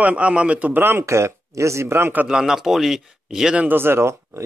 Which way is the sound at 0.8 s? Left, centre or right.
Right.